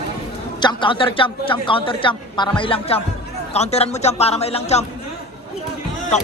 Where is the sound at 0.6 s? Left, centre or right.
Centre.